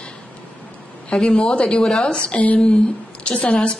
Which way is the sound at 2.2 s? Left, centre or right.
Left.